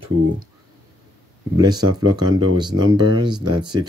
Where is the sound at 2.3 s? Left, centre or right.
Right.